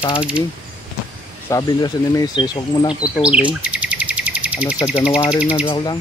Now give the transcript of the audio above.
Saging. Sabi nila si Mrs., huwag mo nang putulin. Ano, sa January na daw lang.